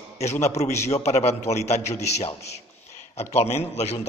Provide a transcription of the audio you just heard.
És una provisió per a eventualitats judicials. Actualment, l'Ajuntament.